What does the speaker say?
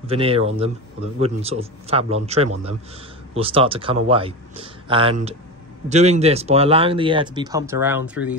veneer on them, or the wooden sort of Fablon trim on them, will start to come away. And doing this, by allowing the air to be pumped around through